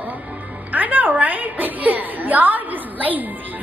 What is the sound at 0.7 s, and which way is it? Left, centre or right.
A woman's voice, right.